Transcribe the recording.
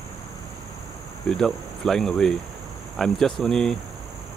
without flying away. I'm just only